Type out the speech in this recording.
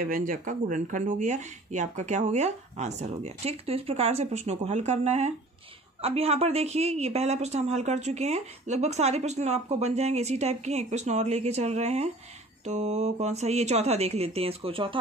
व्यंजक का गुणनखंड हो गया। ये आपका क्या हो गया, आंसर हो गया। ठीक, तो इस प्रकार से प्रश्नों को हल करना है। अब यहाँ पर देखिए, ये पहला प्रश्न हम हल कर चुके हैं। लगभग सारे प्रश्न आपको बन जाएंगे इसी टाइप के हैं। एक प्रश्न और लेके चल रहे हैं, तो कौन सा, ये चौथा देख लेते हैं इसको। चौथा।